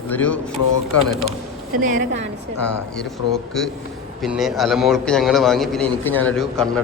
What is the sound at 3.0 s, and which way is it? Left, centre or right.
A man's voice, centre.